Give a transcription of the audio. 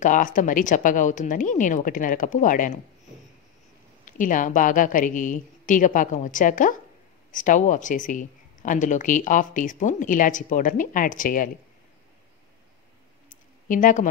కాస్త మరీ చప్పగా అవుతుందని నేను 1.5 కప్పు వాడాను. ఇలా బాగా కరిగి తీగ పాకం వచ్చాక స్టవ్ ఆఫ్ చేసి అందులోకి half tea spoon ఇలాచీ పౌడర్ని యాడ్ చేయాలి. ఇందాక